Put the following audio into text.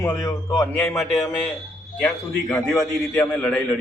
મળ્યો તો અન્યાય માટે અમે ત્યાં સુધી ગાંધીવાદી રીતે અમે લડાઈ લડી.